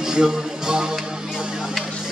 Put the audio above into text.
Your heart.